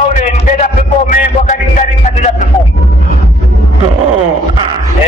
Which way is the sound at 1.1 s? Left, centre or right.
Left.